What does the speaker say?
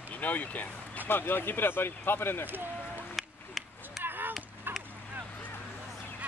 You know you can. Come on, Dylan, keep it up, buddy. Pop it in there.